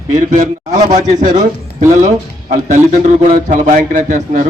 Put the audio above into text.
పేరు పేరు చాలా బాగా చేశారు పిల్లలు. వాళ్ళ తల్లిదండ్రులు కూడా చాలా బాగా ఎంకరేజ్ చేస్తున్నారు.